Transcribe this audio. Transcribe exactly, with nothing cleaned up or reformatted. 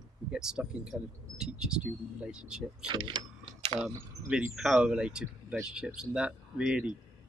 We get stuck in kind of teacher-student relationships or um, really power-related relationships, and that really